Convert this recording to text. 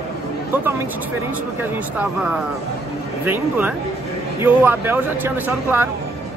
Totalmente diferente do que a gente estava vendo, né? E o Abel já tinha deixado claro.